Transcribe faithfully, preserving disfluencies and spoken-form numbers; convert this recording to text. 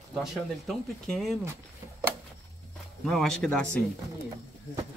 Tô achando ele tão pequeno. Não, acho que dá sim.